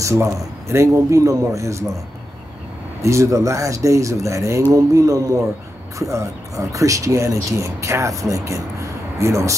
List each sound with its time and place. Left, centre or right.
0.0 s speech: right
3.0 s speech: right
4.7 s speech: right